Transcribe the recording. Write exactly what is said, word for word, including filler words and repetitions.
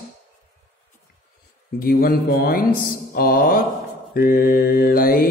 Given points are lie.